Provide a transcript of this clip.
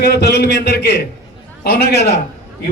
కదా తల్లులు మీ అందరికీ, అవునా కదా?